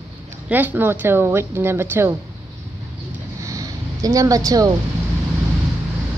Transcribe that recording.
Let's move to with the number 2. The number 2.